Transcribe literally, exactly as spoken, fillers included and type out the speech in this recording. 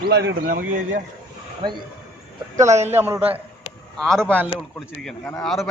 ഫുള്ളായിട്ട് കിട്ടുന്നത് നമുക്ക് ഈ ഏരിയ. കാരണം ഈ ഒറ്റ ലൈനിൽ നമ്മളിവിടെ ആറ് പാനൽ ഉൾക്കൊള്ളിച്ചിരിക്കുകയാണ്. കാരണം ആറ്.